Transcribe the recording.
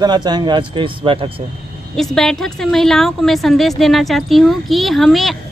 देना चाहेंगे आज के इस बैठक से? इस बैठक से महिलाओं को मैं संदेश देना चाहती हूँ कि हमें।